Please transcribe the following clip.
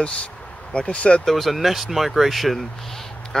Like I said, there was a nest migration.